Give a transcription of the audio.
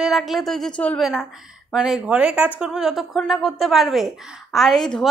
রাখলে তো ওই যে চলবে না, মানে ঘরের কাজকর্ম যতক্ষণ না করতে পারবে আর এই ধোয়া।